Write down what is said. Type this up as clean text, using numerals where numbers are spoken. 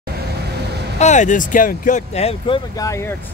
Hi, this is Kevin Cook, the heavy equipment guy here at